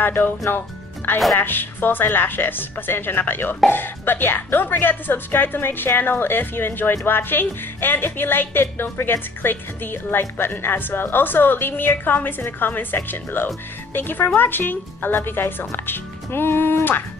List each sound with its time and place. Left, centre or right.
0.0 s speech: left
1.4 s speech: left